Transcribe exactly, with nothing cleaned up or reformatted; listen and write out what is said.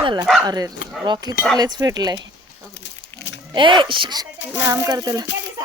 झाला. अरे, रॉकी तर लयच भेटलाय. ए श, श, लांब कर त्याला.